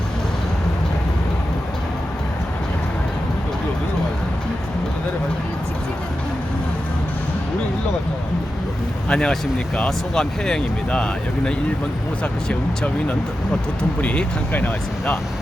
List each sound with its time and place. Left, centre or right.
9.0 s speech: centre